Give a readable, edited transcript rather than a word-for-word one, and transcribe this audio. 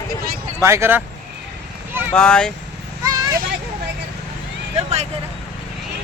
Bye करा, bye. Bye करा.